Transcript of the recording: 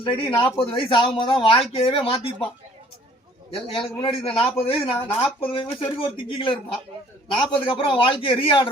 Already 40 வயசு ஆகும்போது தான் வாழ்க்கையவே மாத்திப்பான். எனக்கு முன்னாடி இந்த 40 வயசு, 40 வயசு வரைக்கும் ஒரு திங்கிங்ல இருப்பான். 40க்கு அப்புறம் வாழ்க்கையை ரீஆர்டர்.